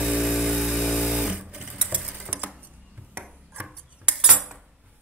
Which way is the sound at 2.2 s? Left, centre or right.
Right.